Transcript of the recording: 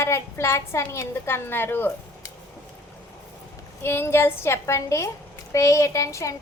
Red flags అని ఎందుకు అన్నారు? ఏంజల్స్ చెప్పండి. Pay attention.